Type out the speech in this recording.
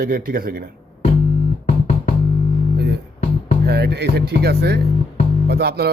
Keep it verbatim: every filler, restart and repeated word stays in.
ঠিক আছে কিনা। এই যে হ্যাঁ, এটা এই সাইড ঠিক আছে, হয়তো আপনারা।